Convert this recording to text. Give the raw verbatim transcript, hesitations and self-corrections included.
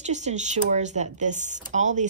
Just ensures that this all these